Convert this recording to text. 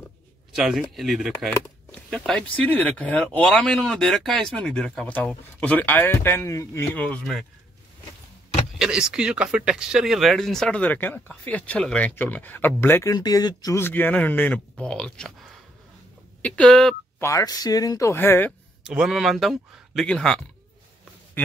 Charging के लिए दे रखा है, या टाइप सी नहीं दे रखा है यार, ओरा में इन्होंने दे रखा है, इसमें नहीं दे रखा, बताओ। वो सॉरी i10 उसमें यार इसकी जो काफी टेक्सचर ये रेड इंसर्ट दे रखे हैं ना, काफी अच्छा लग रहा है एक्चुअल में। और ब्लैक इंटीरियर जो चूज किया है ना Hyundai ने, बहुत अच्छा। एक पार्ट शेयरिंग तो है वो मैं मानता हूँ, लेकिन हाँ।